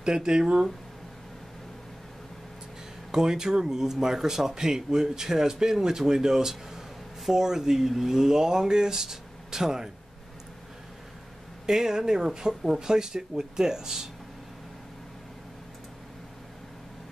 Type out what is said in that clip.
That they were going to remove Microsoft Paint, which has been with Windows for the longest time. And they replaced it with this.